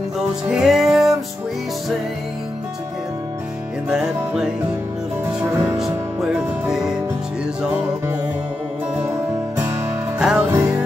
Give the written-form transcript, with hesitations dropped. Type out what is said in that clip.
Those hymns we sing together in that plain little church where the benches are worn. How dear.